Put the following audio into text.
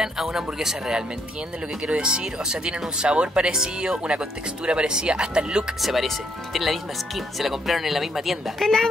A una hamburguesa real, ¿me entienden lo que quiero decir? O sea, tienen un sabor parecido, una contextura parecida, hasta el look se parece. Tienen la misma skin, se la compraron en la misma tienda.